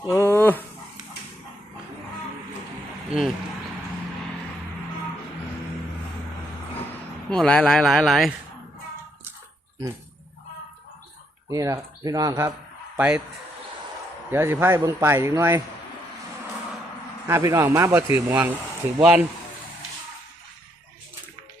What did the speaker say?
โอ้ โอ้หลายหลายหลายหลาย นี่แหละพี่น้องครับ ไป เดี๋ยวสิพายเบิ่งไปอีกหน่อย ถ้าพี่น้องมาบ่ถือหมวงถือบอล